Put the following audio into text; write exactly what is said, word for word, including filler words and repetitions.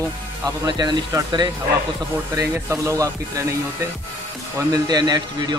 आप अपना channel start करें, हम आपको सपोर्ट करेंगे। सब लोग आपकी तरह नहीं होते। और मिलते हैं नेक्स्ट वीडियो।